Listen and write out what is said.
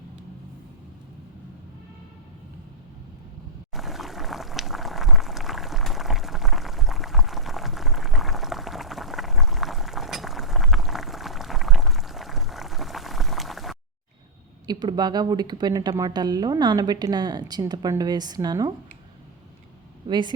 ఇప్పుడు బాగా ఉడికిపోయిన టమాటాల్లో నానబెట్టిన చింతపండు వేస్తున్నాను. వేసి